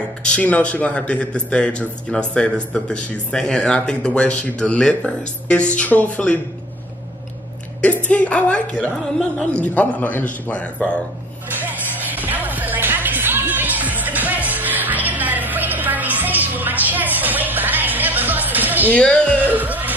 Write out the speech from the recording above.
She knows she's gonna have to hit the stage and, you know, say this stuff that she's saying. And I think the way she delivers is truthfully, it's tea. I like it. I'm not no industry plant, so. Now I feel like I can see you bitches is depressed. I am not afraid to find these with my chest. Away, but I ain't never lost a Yeah.